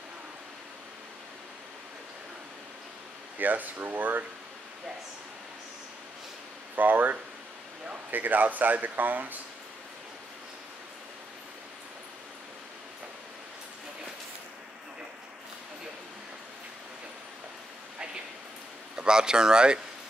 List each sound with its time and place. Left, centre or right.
3.3 s speech: right
6.7 s speech: right
18.9 s speech: centre